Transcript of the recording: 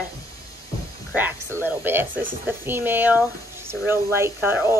Cracks a little bit. So this is the female. She's a real light color. Oh,